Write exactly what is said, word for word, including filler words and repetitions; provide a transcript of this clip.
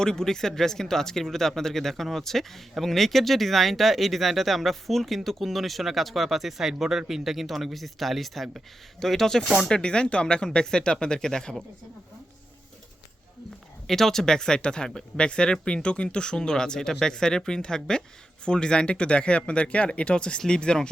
বুটিক্সের ড্রেস কিন্তু আজকের ভিডিওতে আপনাদেরকে দেখানো হচ্ছে। এবং নেকের যে ডিজাইনটা, এই ডিজাইনটাতে আমরা ফুল কিন্তু কুন্দন স্টোনের কাজ করা পাচ্ছি। সাইড বর্ডারের প্রিন্টটা কিন্তু অনেক বেশি স্টাইলিশ থাকবে। তো এটা হচ্ছে ফ্রন্টের ডিজাইন। তো আমরা এখন ব্যাক সাইডটা আপনাদেরকে দেখাবো। এটা হচ্ছে ব্যাক সাইডটা থাকবে। ব্যাক সাইডের প্রিন্টও কিন্তু সুন্দর আছে। এটা ব্যাক সাইডের প্রিন্ট থাকবে। ফুল ডিজাইনটা একটু দেখাই আপনাদেরকে। আর এটা হচ্ছে স্লিভসের অংশ।